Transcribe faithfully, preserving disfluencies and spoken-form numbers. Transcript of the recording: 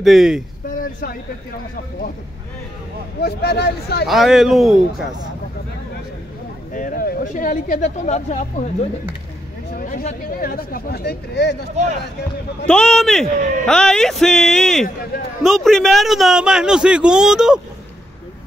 D. Espera ele sair pra ele tirar nossa foto. Vou esperar ele sair. Aê, Lucas. Era. Oxê, ali que é detonado já, porra. É doido. Aí já tem ganhado, acabou. Nós tem três, nós tem três. Tome! Aí sim! No primeiro não, mas no segundo.